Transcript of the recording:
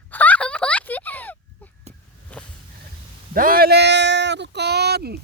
พ่อมุด ได้แล้วทุกคน